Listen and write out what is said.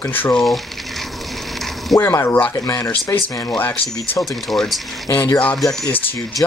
Control where my Rocketman or Spaceman will actually be tilting towards, and your object is to jump.